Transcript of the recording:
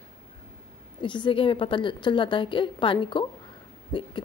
जिससे कि हमें पता चल जाता है कि पानी को।